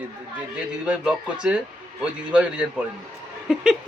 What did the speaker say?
যে দিদিভাই ব্লগ করছে ওই দিদিভাই ডিজাইন পড়েনি।